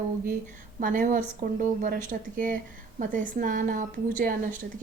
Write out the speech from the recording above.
ಹೋಗಿ ಮನೆ ಒರೆಸ್ಕೊಂಡು ಬರೋಷ್ಟೊತ್ತಿಗೆ ಮತ್ತು ಸ್ನಾನ ಪೂಜೆ ಅನ್ನೋಷ್ಟೊತ್ತಿಗೆ.